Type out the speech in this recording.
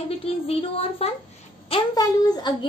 Between 0 or 1. M value is again